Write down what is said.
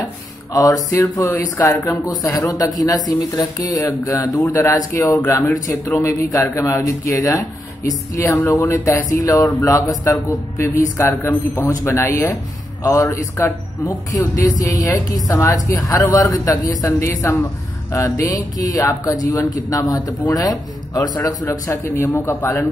और सिर्फ इस कार्यक्रम को शहरों तक ही न सीमित रख के दूर दराज के और ग्रामीण क्षेत्रों में भी कार्यक्रम आयोजित किए जाएं, इसलिए हम लोगों ने तहसील और ब्लॉक स्तर को पे भी इस कार्यक्रम की पहुंच बनाई है। और इसका मुख्य उद्देश्य यही है कि समाज के हर वर्ग तक ये संदेश हम दें कि आपका जीवन कितना महत्वपूर्ण है और सड़क सुरक्षा के नियमों का पालन।